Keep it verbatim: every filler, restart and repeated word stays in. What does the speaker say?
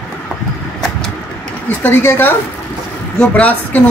इस तरीके का जो ब्रास के।